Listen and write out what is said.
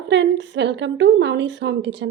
Friends, welcome to Mouni's home kitchen.